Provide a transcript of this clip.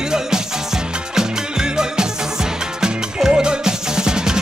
Hodaj.